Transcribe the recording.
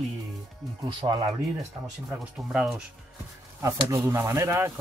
Y incluso al abrir estamos siempre acostumbrados a hacerlo de una manera.